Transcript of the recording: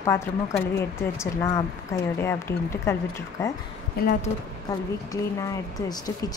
பாத்திரமும் கழுவி எடுத்து வச்சிடலாம் கையோடய அப்படின்ட்டு கழுவிட்டுருக்கேன். எல்லாத்தையும் கழுவி க்ளீனாக எடுத்து வச்சுட்டு.